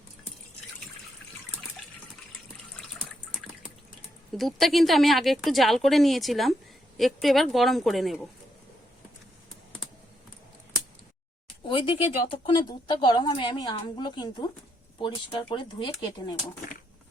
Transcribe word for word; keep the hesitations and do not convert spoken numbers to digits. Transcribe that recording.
দুধটা কিন্তু আমি আগে একটু জাল করে নিয়েছিলাম, একটু এবার গরম করে নেব। ওইদিকে যতক্ষণে দুধটা গরম হবে আমি আমগুলো কিন্তু পরিষ্কার করে ধুয়ে কেটে নেব।